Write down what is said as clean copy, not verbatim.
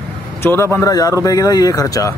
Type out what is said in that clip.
14-15 हज़ार रुपये की तो ये खर्चा।